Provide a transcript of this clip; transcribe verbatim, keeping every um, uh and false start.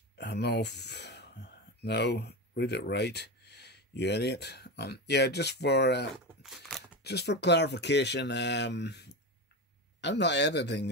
I know if, no, read it right, you idiot. Um, yeah, just for uh, just for clarification, um, I'm not editing.